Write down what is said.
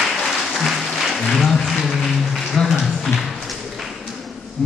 Grazie ragazzi.